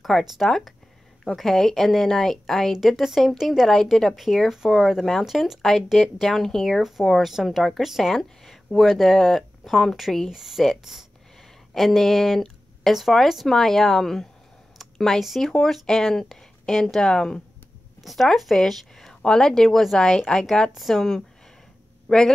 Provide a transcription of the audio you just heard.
cardstock. Okay, and then I did the same thing that I did up here for the mountains. I did down here for some darker sand where the palm tree sits. And then as far as my seahorse and starfish, all I did was I got some regular